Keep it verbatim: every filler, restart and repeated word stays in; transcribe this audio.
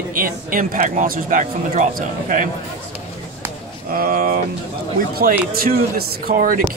Impact monsters back from the drop zone, okay? Um, we play two of this card. It